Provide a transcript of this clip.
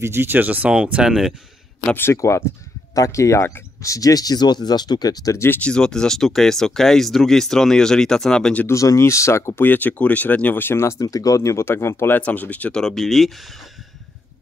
Widzicie, że są ceny na przykład takie jak 30 zł za sztukę, 40 zł za sztukę jest ok. Z drugiej strony, jeżeli ta cena będzie dużo niższa, kupujecie kury średnio w 18 tygodniu, bo tak Wam polecam, żebyście to robili.